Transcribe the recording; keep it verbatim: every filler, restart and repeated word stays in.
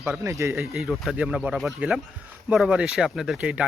পারবেন। এই যে এই- এই রোডটা দিয়ে আমরা বরাবর গেলাম, বরাবর এসে আপনাদেরকে এই ডান।